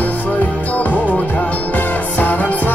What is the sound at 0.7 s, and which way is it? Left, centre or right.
Music, left.